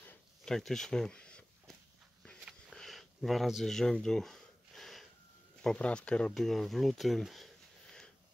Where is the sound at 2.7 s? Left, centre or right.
Centre.